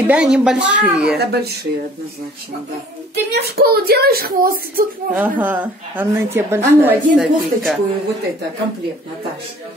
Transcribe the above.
Тебя они большие. Это большие, однозначно, да. Ты мне в школу делаешь хвост? Тут можно. Ага, она тебе большая. А ну, одень кофточку и вот это, комплект, Наташа.